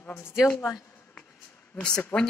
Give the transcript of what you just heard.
Вам сделала. Вы все поняли.